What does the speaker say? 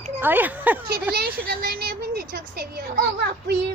Ay. Kedilerin şuralarını yapınca çok seviyorlar. Allah bu.